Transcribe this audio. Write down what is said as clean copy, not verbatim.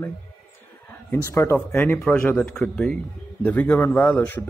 In spite of any pressure that could be, the vigor and valor should